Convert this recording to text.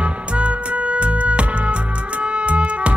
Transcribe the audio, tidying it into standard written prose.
(no speech)